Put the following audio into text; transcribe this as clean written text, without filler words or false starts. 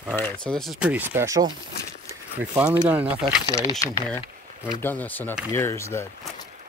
All right, so this is pretty special. We've finally done enough exploration here. We've done this enough years that